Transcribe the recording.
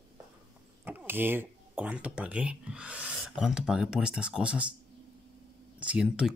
¿Qué? ¿Cuánto pagué? ¿Cuánto pagué por estas cosas? Ciento y